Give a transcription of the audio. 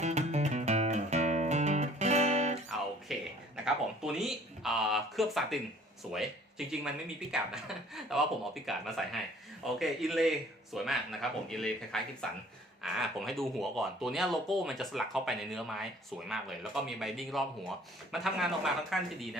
โอเคนะครับผมตัวนี้ เคลือบซาตินสวยจริง ๆ มันไม่มี pickguard นะ แต่ว่าผมเอา pickguard มาใส่ให้ โอเค inlay สวยมากนะครับผม inlay คล้ายๆ Gibson ผมให้ดูหัวก่อน ตัวนี้โลโก้มันจะสลักเข้าไปในเนื้อไม้สวยมากเลย แล้วก็มี binding รอบหัว มันทำงานออกมาค่อนข้างที่จะดีนะ